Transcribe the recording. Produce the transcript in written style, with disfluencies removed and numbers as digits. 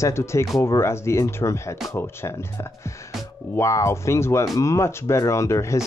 Set to take over as the interim head coach, and wow, things went much better under his